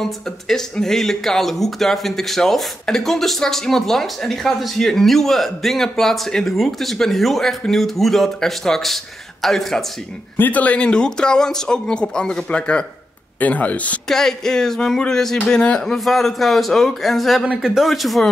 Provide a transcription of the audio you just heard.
Want het is een hele kale hoek daar, vind ik zelf. En er komt dus straks iemand langs en die gaat dus hier nieuwe dingen plaatsen in de hoek. Dus ik ben heel erg benieuwd hoe dat er straks uit gaat zien. Niet alleen in de hoek trouwens, ook nog op andere plekken in huis. Kijk eens, mijn moeder is hier binnen, mijn vader trouwens ook. En ze hebben een cadeautje voor me